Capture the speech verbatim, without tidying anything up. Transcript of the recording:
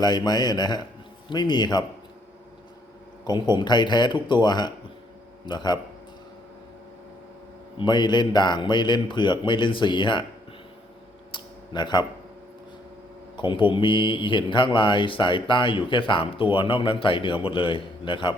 อะไรไหมนะฮะไม่มีครับ ของผมไทยแท้ทุกตัวฮะ นะครับ ไม่เล่นด่างไม่เล่นเผือกไม่เล่นสีฮะ นะครับ ของผมมีอีเห็นข้างลายสายใต้อยู่แค่สามตัวนอกนั้นสายเหนือหมดเลยนะครับ